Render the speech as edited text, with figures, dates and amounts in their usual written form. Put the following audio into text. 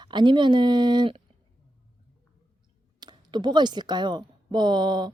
아니면은 또 뭐가 있을까요? 뭐.